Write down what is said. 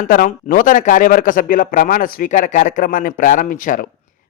అనంతరం నూతన కార్యవర్గ సభ్యుల ప్రమాణ స్వీకార కార్యక్రమాన్ని ప్రారంభించారు.